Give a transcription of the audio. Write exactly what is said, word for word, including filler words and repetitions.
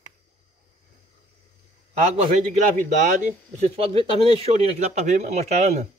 A água vem de gravidade. Vocês podem ver, tá vendo esse chorinho aqui, dá pra ver, mostrar, Ana?